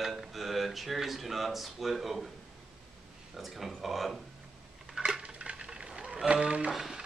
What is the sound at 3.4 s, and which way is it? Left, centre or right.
Speech, centre.